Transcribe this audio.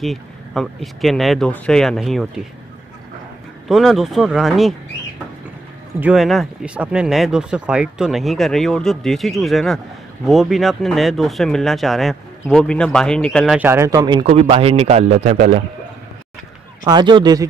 हम इसके नए दोस्त से या नहीं होती। तो ना दोस्तों रानी जो है ना इस अपने नए दोस्त से फाइट तो नहीं कर रही, और जो देसी चूज़े है ना वो भी ना अपने नए दोस्त से मिलना चाह रहे हैं, वो भी ना बाहर निकलना चाह रहे हैं, तो हम इनको भी बाहर निकाल लेते हैं पहले। आ जाओ देसी।